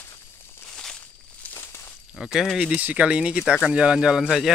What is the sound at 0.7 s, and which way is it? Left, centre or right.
Walk, centre.